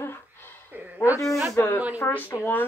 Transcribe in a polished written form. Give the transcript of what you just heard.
We're doing the first one.